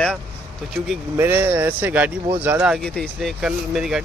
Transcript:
तो क्योंकि मेरे ऐसे गाड़ी बहुत ज़्यादा आ गई थी, इसलिए कल मेरी गाड़ी।